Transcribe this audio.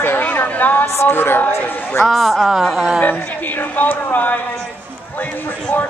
Scooter to race. 50-meter motorized. Please report.